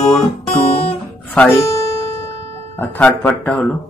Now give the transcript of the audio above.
4 2 5, আর third পার্টটা হলো।